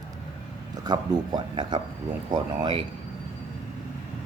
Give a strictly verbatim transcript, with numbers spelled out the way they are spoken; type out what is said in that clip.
นะครับดูก่อนนะครับหลวงพ่อน้อย